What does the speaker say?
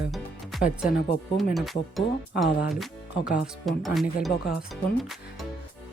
పచ్చెనపప్పు, మినపప్పు, ఆవాలు ఒక హాఫ్ స్పూన్, అన్నీ కలిపి ఒక హాఫ్ స్పూన్.